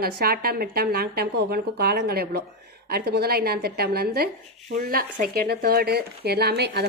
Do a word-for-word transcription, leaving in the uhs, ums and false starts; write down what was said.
Short term, mid term, long டேர்முக்கு ஒவ்வொன்றுக்கும் காலங்கள் எவ்வளோ. அடுத்து முதல் ஐந்தாம் திட்டம்லேருந்து ஃபுல்லாக செகண்டு, தேர்டு எல்லாமே அதை.